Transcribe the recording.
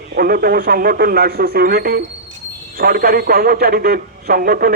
অন্যতম সংগঠন nurses unity, সরকারি কর্মচারীদের সংগঠন।